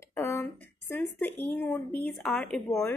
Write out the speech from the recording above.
Since the eNodeBs are evolved,